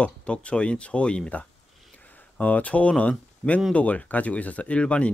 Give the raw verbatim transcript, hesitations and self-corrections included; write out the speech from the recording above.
독초인 초오입니다. 어, 초오는 맹독을 가지고 있어서 일반인